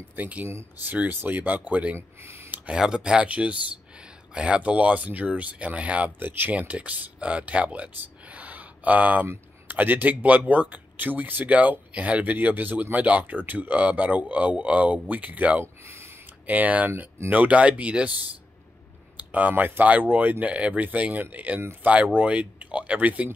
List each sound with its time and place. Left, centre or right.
0.1 s speech: right
2.0 s speech: right
2.7 s speech: centre
6.1 s speech: right
6.7 s speech: right
8.0 s a sound: right
9.7 s speech: right
13.2 s speech: right
15.6 s a sound: right
16.4 s speech: right
19.1 s speech: right